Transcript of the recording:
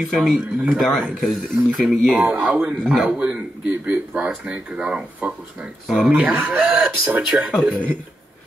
You feel me? You dying because you feel me? Yeah. I wouldn't get bit by a snake because I don't fuck with snakes. Me. Yeah. So attractive. Okay.